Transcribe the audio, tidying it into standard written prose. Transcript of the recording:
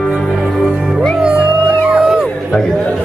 Thank you.